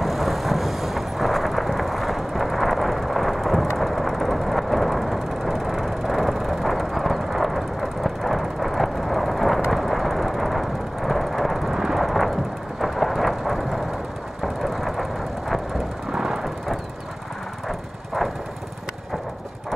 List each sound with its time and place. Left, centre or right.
0.0 s vehicle: centre
12.8 s a sound: centre
14.4 s vehicle: centre